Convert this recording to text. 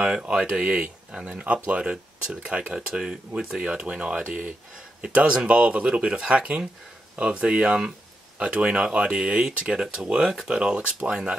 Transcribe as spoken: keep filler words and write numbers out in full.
I D E and then uploaded to the Caco two with the Arduino I D E. It does involve a little bit of hacking of the um, Arduino I D E to get it to work, but I'll explain that.